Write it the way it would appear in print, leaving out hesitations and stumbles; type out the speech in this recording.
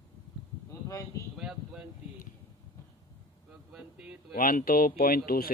220? 1220. 1220, 12.20.